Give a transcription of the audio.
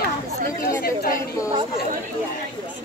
Just looking at the table.